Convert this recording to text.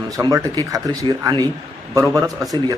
100% खात्रीशीर आणि बरोबरच असेल.